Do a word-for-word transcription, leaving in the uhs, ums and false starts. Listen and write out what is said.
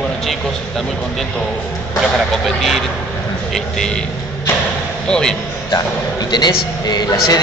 Buenos chicos, están muy contentos, viajan a competir, este, todo bien. Está. Y tenés eh, la sede.